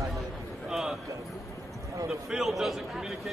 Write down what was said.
The field doesn't communicate.